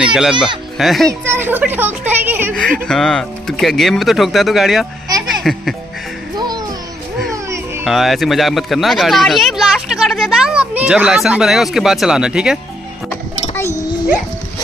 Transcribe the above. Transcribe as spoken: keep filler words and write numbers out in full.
नहीं, गलत बात है। हाँ तो क्या गेम में तो ठोकता है तो गाड़ियाँ। हाँ ऐसे मजाक मत करना, गाड़ी गाड़ी ब्लास्ट कर देता हूँ अपनी। जब लाइसेंस बनेगा उसके बाद चलाना, ठीक है।